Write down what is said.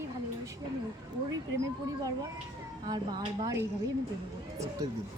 ভালোবাসি, আমি ওরই প্রেমে পড়ি বারবার, আর বারবার এইভাবেই আমি প্রেমে পড়তে চাই। প্রত্যেক দিন।